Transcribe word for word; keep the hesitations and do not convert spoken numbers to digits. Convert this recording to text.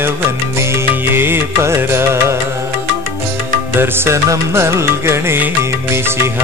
നീയേ പരാ, ദർശനം നൽകണേ മിശിഹ.